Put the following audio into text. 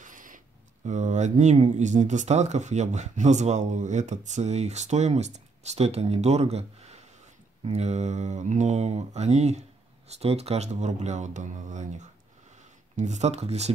Одним из недостатков я бы назвал это их стоимость. Стоят они дорого, но они стоят каждого рубля отданного за них. Недостатков для себя.